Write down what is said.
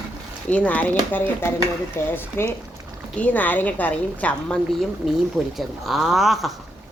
ഈ നാരങ്ങക്കറി തരുന്നൊരു ടേസ്റ്റ്, ഈ നാരങ്ങക്കറിയും ചമ്മന്തിയും മീൻ പൊരിച്ചതും ആഹാ.